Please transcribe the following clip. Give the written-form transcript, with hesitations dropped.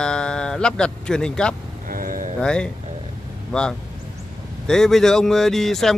lắp đặt truyền hình cáp. Đấy. Vâng. Thế bây giờ ông đi xem.